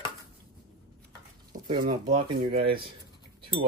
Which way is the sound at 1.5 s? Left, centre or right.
Centre.